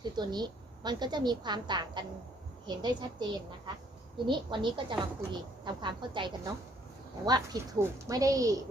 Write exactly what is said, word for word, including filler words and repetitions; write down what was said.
คือตัวนี้มันก็จะมีความต่างกันเห็นได้ชัดเจนนะคะ ทีนี้วันนี้ก็จะมาคุยทำความเข้าใจกันเนาะ ว่าผิดถูกไม่ได้